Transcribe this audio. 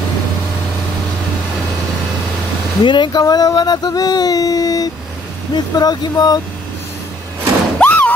Miren cómo nos van a subir mis prójimos.